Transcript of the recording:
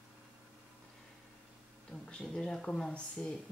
Donc j'ai déjà commencé.